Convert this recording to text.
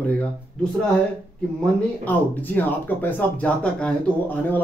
पड़ेगा। दूसरा है कि मनी आउट, जी हाँ, आपका पैसा अब जाता कहाँ है, तो वो आने वाला।